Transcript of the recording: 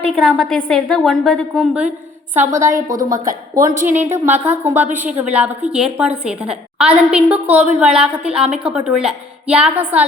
கிராமத்தை சேர்ந்த 9 கும்பு சமுதாய பொதுமக்கள் ஒன்றிணைந்து மகா கும்பாபிஷேக விழாவுக்கு ஏற்பாடு செய்தனர். அதன் பின்பு கோவில் வளாகத்தில் அமைக்கப்பட்டுள்ள யாகசாலை.